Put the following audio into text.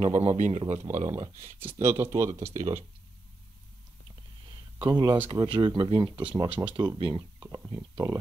Ne on varmaan Wienerwald vadelma. Itse asiassa ne ottaa tuote tästä ikois. Koululäskävä ryykmä vimttosmak, se maistuu vimtolle.